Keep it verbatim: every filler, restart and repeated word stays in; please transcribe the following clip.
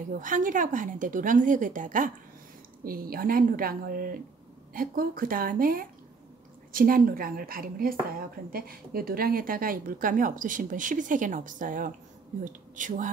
황이라고 하는데 노란색에다가 이 연한 노랑을 했고 그 다음에 진한 노랑을 바림을 했어요. 그런데 이 노랑에다가 이 물감이 없으신 분 십이 색에는 없어요. 요 주황.